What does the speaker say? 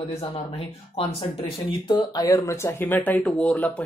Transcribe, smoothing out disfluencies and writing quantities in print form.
जाणार नाही. कॉन्सन्ट्रेशन इथं आयर्नच्या हिमॅटाईट ओरला.